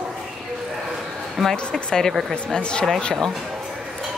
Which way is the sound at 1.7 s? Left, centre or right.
Centre.